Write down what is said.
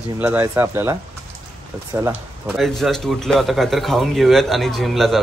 जिमला जायचं आपल्याला, तर चला थोडा जस्ट उठलो, आता काहीतरी खाऊन घेऊयात आणि जिमला जाऊया.